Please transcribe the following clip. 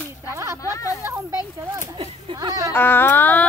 Trabaja 4 días son $20. Ah.